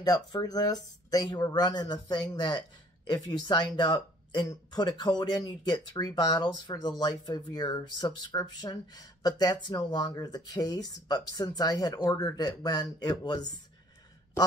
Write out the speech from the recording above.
Up for this, they were running a thing that if you signed up and put a code in, you'd get 3 bottles for the life of your subscription. But that's no longer the case. But since I had ordered it when it was